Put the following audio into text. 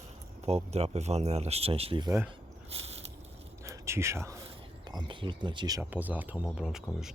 Poobdrapywany, ale szczęśliwy. Cisza. Absolutna cisza. Poza tą obrączką już.